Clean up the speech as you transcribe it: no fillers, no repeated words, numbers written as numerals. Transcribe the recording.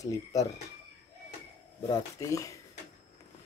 Liter. Berarti.